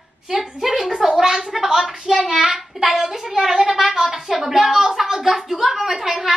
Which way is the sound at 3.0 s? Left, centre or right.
Centre.